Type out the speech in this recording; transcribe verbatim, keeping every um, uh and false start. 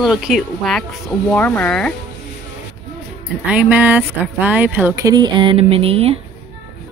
Little cute wax warmer. An eye mask, R five, Hello Kitty, and a Minnie.